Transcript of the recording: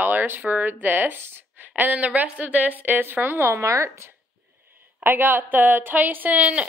for this. And then the rest of this is from Walmart. I got the Tyson.